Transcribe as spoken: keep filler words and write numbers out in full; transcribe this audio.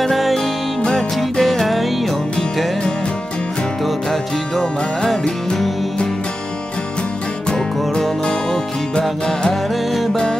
ない街で愛を見てふと立ち止まり、心の置き場があれば。